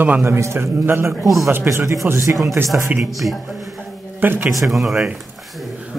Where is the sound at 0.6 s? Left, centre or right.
Right.